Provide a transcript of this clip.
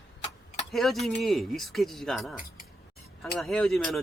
헤어짐이 익숙해지지가 않아. 항상 헤어지면은.